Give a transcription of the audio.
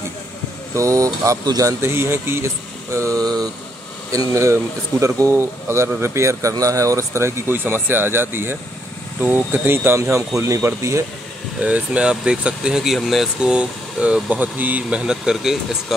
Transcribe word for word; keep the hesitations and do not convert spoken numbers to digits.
तो आप तो जानते ही हैं कि इस इन स्कूटर को अगर रिपेयर करना है और इस तरह की कोई समस्या आ जाती है तो कितनी तामझाम खोलनी पड़ती है। इसमें आप देख सकते हैं कि हमने इसको बहुत ही मेहनत करके इसका।